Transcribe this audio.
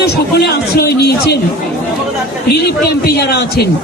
সকলে আশ্রয় নিয়েছেন, রিলিফ ক্যাম্পে যারা আছেন।